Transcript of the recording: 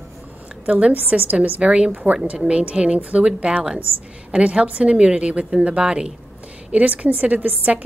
The lymph system is very important in maintaining fluid balance, and it helps in immunity within the body. It is considered the second